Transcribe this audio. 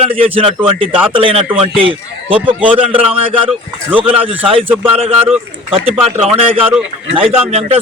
చేసినటువంటి దాతలైనటువంటి కొప్పు కోదండరామయ్య గారు, లోకరాజు సాయి సుబ్బారావు గారు, పత్తిపాటి రమణయ్య గారు, నైదాం వెంకటేశ్వర.